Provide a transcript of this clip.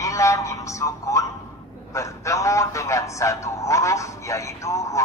Bila mim sukun bertemu dengan satu huruf, yaitu